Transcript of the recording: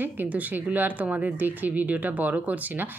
কিন্তু সেগুলো আর তোমাদের দেখিয়ে ভিডিওটা বড় করছি না।